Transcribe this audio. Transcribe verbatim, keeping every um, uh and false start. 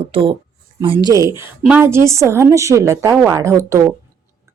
म्हणजे माझी सहनशीलता वाढवतो.